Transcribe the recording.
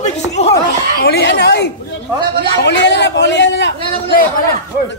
Paulian na, oy. Paulian na, paulian na.